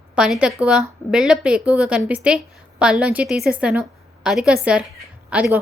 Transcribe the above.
పని తక్కువ, బిల్డప్ ఎక్కువగా కనిపిస్తే పనిలోంచి తీసేస్తాను. అది కాదు సార్, అదిగో.